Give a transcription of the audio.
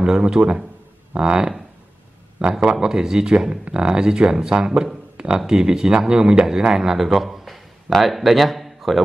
Lớn một chút này. Đấy. Đấy, các bạn có thể di chuyển, đấy, di chuyển sang bất kỳ vị trí nào, nhưng mà mình để dưới này là được rồi. Đấy, đây nhá. Khởi động.